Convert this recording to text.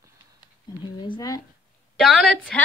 And who is that? Donatello.